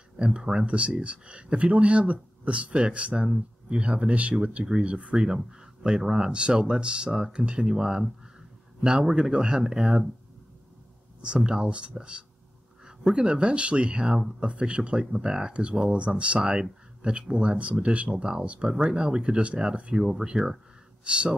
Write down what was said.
and parentheses. If you don't have this fixed, then you have an issue with degrees of freedom later on. So let's continue on. Now we're going to go ahead and add some dowels to this. We're going to eventually have a fixture plate in the back as well as on the side that will add some additional dowels, but right now we could just add a few over here. So